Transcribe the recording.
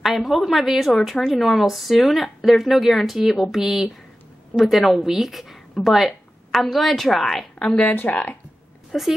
I am hoping my videos will return to normal soon. There's no guarantee it will be within a week, but I'm going to try. I'm going to try. So see you.